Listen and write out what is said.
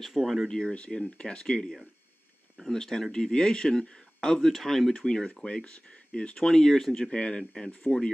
400 years in Cascadia. And the standard deviation of the time between earthquakes is 20 years in Japan and 40